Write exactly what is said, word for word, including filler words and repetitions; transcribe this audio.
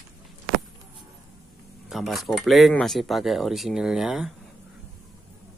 Kampas kopling masih pakai orisinilnya.